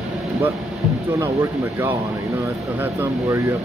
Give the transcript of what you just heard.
But I'm still not working my jaw on it. You know, I've had some where you have